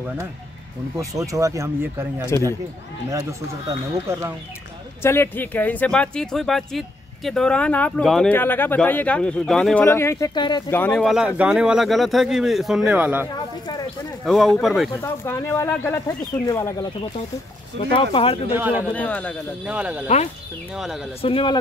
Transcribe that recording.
होगा ना, उनको सोच होगा कि हम ये करेंगे आगे जाके। तो मेरा जो सोच होता है मैं वो कर रहा हूँ। चलिए ठीक है, इनसे बातचीत हुई, बातचीत के दौरान आप लोगों को क्या लगा बताइएगा। गाने वाला यहीं से कह रहे थे, गाने वाला गलत है कि सुनने वाला? आप ही कह रहे थे ना, वो ऊपर बैठे। बताओ गाने वाला गलत है कि सुनने वाला गलत है? बताओ तो, बताओ, पहाड़ पे बैठे हो आप, बताओ। सुनने वाला गलत है। हाँ? सुनने वाला गलत। सुनने वाला।